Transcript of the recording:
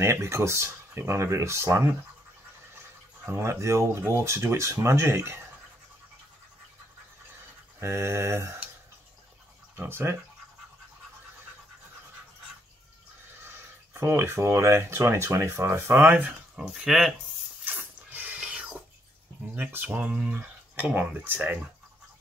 It because it ran a bit of slant, and let the old water do its magic. That's it. 40 40, 20 25 5. Okay. Next one. Come on, the 10.